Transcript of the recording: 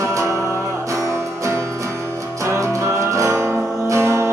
(no speech)